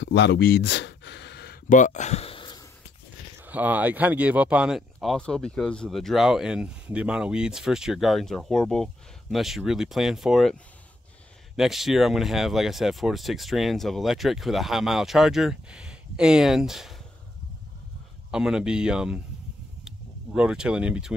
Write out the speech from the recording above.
A lot of weeds, but I kind of gave up on it also because of the drought and the amount of weeds. First year gardens are horrible unless you really plan for it. Next year I'm going to have, like I said, 4 to 6 strands of electric with a high mile charger, and I'm going to be rototilling in between.